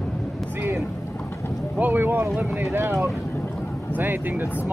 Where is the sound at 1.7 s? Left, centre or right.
Right.